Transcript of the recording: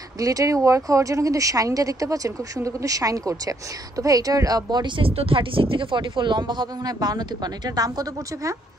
Glittery work হওয়ার জন্য কিন্তু শাইনিংটা দেখতে পাচ্ছেন, খুব সুন্দর কিন্তু শাইন করছে। তো ভাই, এটার বডি সাইজ তো 36 থেকে 44, লম্বা হবে মনে হয় 52-53। এটার দাম কত পড়ছে ভাই?